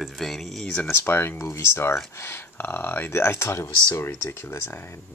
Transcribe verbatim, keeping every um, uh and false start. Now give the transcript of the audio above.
Vein. He's an aspiring movie star. Uh, I, I thought it was so ridiculous. I had